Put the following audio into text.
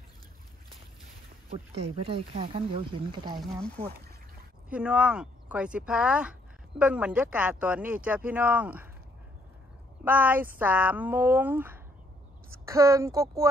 อดใจบ่ได้ค่ะ คันเดี๋ยวเห็นก็ได้งามโพด พี่น้อง ข่อยสิพาเบิ่งบรรยากาศตอนนี้จ้ะพี่น้อง บ่าย 3 โมงเคิ่งกว